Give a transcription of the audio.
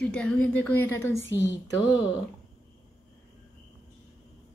Tú estás jugando con el ratoncito.